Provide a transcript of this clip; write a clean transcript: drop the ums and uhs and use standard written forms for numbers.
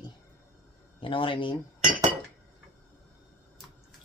You know what I mean?